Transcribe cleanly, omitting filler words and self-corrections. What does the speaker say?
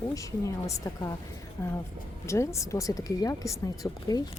Пущені, ось така джинс, досить такий якісний, цупкий.